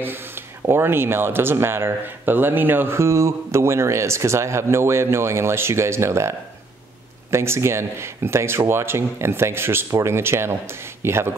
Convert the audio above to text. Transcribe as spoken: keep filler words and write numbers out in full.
Or an email, it doesn't matter. But let me know who the winner is, 'cause I have no way of knowing unless you guys know that. Thanks again, and thanks for watching, and thanks for supporting the channel. You have a